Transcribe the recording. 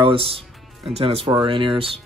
Wireless antennas for our in-ears.